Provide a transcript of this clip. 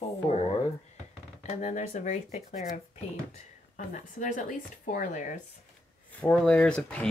Four. And then there's a very thick layer of paint on that. So there's at least 4 layers. 4 layers of paint.